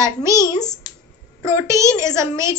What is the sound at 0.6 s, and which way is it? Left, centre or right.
Speech, centre.